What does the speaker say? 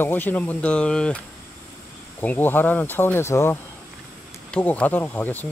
오시는 분들 공부하라는 차원에서 두고 가도록 하겠습니다.